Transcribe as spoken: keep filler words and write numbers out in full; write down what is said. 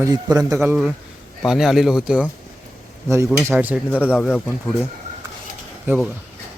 म्हणजे इथपर्यंत काल पाणी आलेलं होतं. जरा इकडून साईड साईडने जरा जाऊया आपण पुढे. हे बघा.